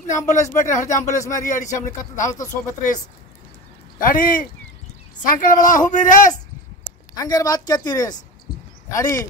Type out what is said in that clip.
Ambulance बेटे हरदे ambulance मारी याडी सामने कत धावत सोबत रेस। याडी सांकळ वेळा हुबी रेस। अंगेर बात केती रेस। याडी।